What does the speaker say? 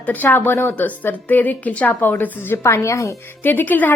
तर चहा बनवतोच, तर ते देखील चहा पावडरचं जे पाणी आहे ते देखील झाड.